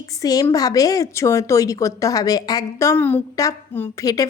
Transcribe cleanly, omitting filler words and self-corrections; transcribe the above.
সেমভাবে তৈরি করতে হবে, একদম মুখটা ফেটে।